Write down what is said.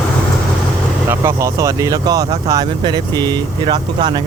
ครับก็ขอสวัสดีแล้วก็ทักทายเพื่อนๆ FC ที่รักทุกท่านนะ